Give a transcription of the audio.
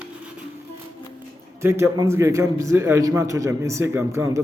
Tek yapmanız gereken bizi Ercüment Hocam Instagram kanalında